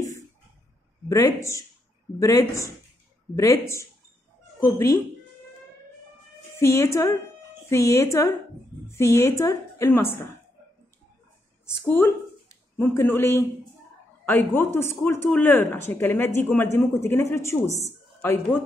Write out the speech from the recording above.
Bridge, bridge, bridge، كوبري. Theater, theater, theater، المسرح. School ممكن نقول إيه؟ I go to school to learn، عشان الكلمات دي، الجمل دي ممكن تجينا في ال choose. I go.